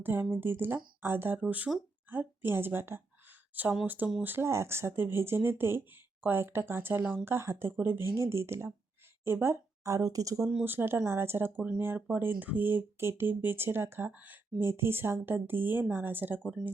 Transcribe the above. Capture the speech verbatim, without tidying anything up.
আমি দিয়ে দিলাম আদা, রসুন আর পেঁয়াজ বাটা। সমস্ত মশলা একসাথে ভেজে নিতেই কয়েকটা কাঁচা লঙ্কা হাতে করে ভেঙে দিয়ে দিলাম। এবার আরও কিছুক্ষণ মশলাটা নাড়াচাড়া করে নেওয়ার পরে ধুয়ে কেটে বেছে রাখা মেথি শাকটা দিয়ে নাড়াচাড়া করে নিই।